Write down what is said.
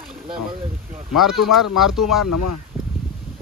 मार तू, मार, मार तू, मार ना मग.